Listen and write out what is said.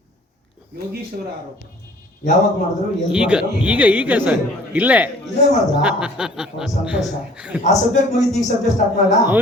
ಯೋಗೀಶ್ ಅವರ ಆರೋಪ. ಯಾವಾಗ ಮಾಡಿದ್ರು? ಎಲ್ಲಿ ಮಾಡಿದ್ರು? ಈಗ ಈಗ ಈಗ ಸರ್, ಇಲ್ಲೇ. ಇಲ್ಲೇ ಮಾಡಿದ್ರಾ? ಓ, ಸಂತೋಷ. ಆ ಸಬ್ಜೆಕ್ಟ್ ಮುಗೀತು, ಈಗ ಸಬ್ಜೆಕ್ಟ್ ಸ್ಟಾರ್ಟ್ ಮಾಡ.